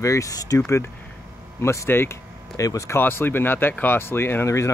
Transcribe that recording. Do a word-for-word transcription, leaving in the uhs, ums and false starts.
Very stupid mistake. It was costly, but not that costly. And the reason